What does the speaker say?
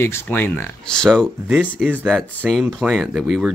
Explain that. So this is that same plant that we were